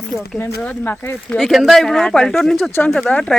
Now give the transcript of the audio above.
మేము రోజు మాకే ఈ కింద ఇప్పుడు పల్లెటూరు నుంచి వచ్చాం కదా.